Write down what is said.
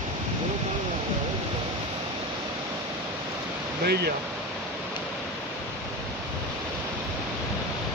नहीं गया।